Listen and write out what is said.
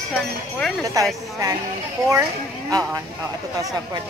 2004 na-start mo? 2004? Oo, oo, 2004.